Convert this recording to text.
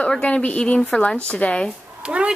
What we're going to be eating for lunch today. Why don't we